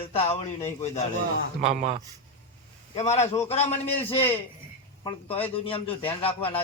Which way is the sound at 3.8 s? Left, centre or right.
Centre.